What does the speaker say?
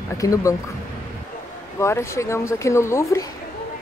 Aqui no banco. Agora chegamos aqui no Louvre.